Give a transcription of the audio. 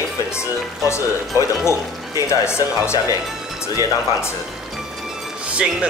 粉丝或是回龙粉垫在生蚝下面，直接当饭吃。鲜嫩。